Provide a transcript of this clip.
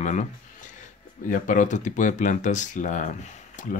¿No? Ya para otro tipo de plantas, la